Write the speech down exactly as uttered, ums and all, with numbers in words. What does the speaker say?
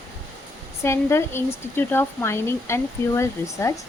Central Institute of Mining and Fuel Research.